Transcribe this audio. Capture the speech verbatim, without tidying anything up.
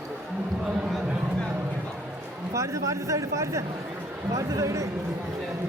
Faris, Faris side, Faris, Faris side.